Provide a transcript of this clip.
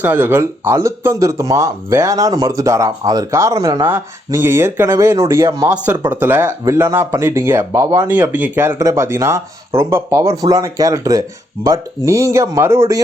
அவர்கள் அழுத்தம் திருத்தமாக வேணான்னு மறுத்துட்டாராம். அதற்கு காரணம் என்னென்னா, நீங்கள் ஏற்கனவே என்னுடைய மாஸ்டர் படத்தில் வில்லனாக பண்ணிட்டீங்க. பவானி அப்படிங்கிற கேரக்டரே பார்த்தீங்கன்னா ரொம்ப பவர்ஃபுல்லான கேரக்டரு. பட் நீங்கள் மறுபடியும்